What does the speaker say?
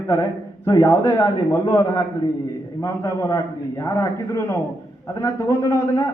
ಇರ್ತಾರೆ. ಸೊ ಯಾವುದೇ ಆಗಲಿ, ಮಲ್ಲು ಅವ್ರು ಹಾಕ್ಲಿ, ಇಮಾಮ್ ಸಾಬ್ ಅವ್ರು ಹಾಕ್ಲಿ, ಯಾರು ಹಾಕಿದ್ರು ನಾವು ಅದನ್ನ ತಗೊಂಡು ನಾವು ಅದನ್ನ.